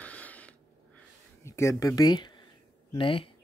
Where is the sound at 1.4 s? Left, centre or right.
Centre.